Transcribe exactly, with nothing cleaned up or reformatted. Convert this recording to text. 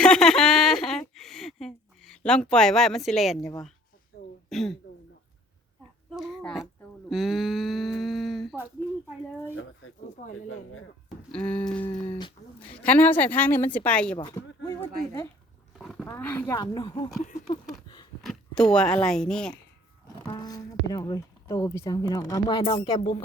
ลองปล่อยไว้มันสิแล่นอยู่บ่ สามตู้ลูก อืม ปล่อยวิ่งไปเลย ปล่อยเลยเลย อืมคันเฮาใส่ทางนี่มันสิไปอยู่บ่ อุ้ยอุ้ยตื่นเลย ป้าหยามหนู ตัวอะไรเนี่ย ป้าพี่น้องเลยโตพี่สังพี่น้องก็เมื่อน้องแก้มบุ๋ม